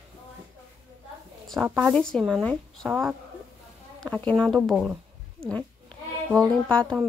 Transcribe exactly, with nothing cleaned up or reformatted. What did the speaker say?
Só a parte de cima, né? Só aqui na do bolo, né? Vou limpar também.